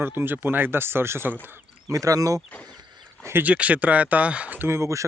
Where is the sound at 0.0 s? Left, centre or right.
Right.